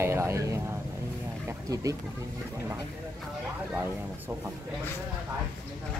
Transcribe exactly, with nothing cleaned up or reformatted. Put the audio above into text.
Lại các chi tiết của cái máy lại một số phần.